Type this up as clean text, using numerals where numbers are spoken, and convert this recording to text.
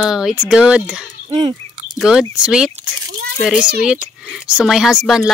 Oh, it's good. Good, sweet. Very sweet. So my husband